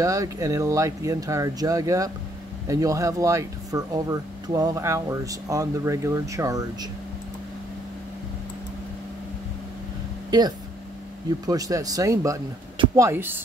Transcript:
Jug, and it'll light the entire jug up, and you'll have light for over 12 hours on the regular charge. If you push that same button twice,